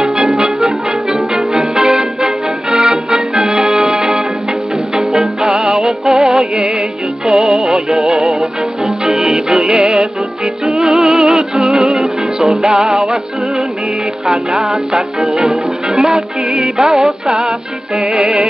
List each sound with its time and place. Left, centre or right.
0.7 s music: centre
14.2 s music: centre
15.2 s music: centre